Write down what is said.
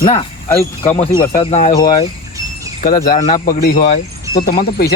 ના, આ કમોસમી વરસાદ ના આવ્યો હોય, કદાચ ઝાડ ના પકડી હોય તો તમારે તો પૈસા.